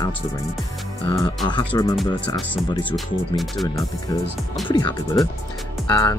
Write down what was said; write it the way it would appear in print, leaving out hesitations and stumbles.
Out of the ring. I'll have to remember to ask somebody to record me doing that because I'm pretty happy with it. And